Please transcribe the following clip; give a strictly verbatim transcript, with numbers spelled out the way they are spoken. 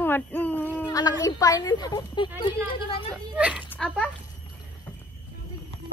Anak I P A ini. Apa?